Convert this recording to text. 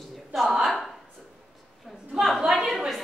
Так. Два, планирование.